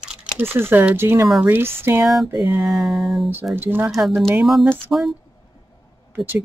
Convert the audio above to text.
This is a GinaMarie stamp, and I do not have the name on this one, but you